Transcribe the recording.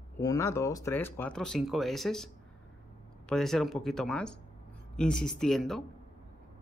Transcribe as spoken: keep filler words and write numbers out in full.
Una, dos, tres, cuatro, cinco veces. Puede ser un poquito más. Insistiendo.